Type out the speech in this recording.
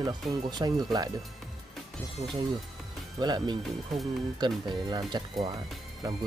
Nó không có xoay ngược lại được, nó không xoay ngược. Với lại mình cũng không cần phải làm chặt quá, làm vừa.